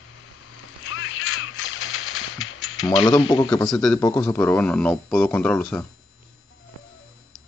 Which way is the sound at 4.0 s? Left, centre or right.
Centre.